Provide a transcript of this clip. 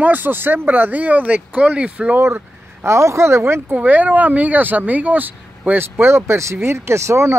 Hermoso sembradío de coliflor. A ojo de buen cubero, amigas, amigos, pues puedo percibir que son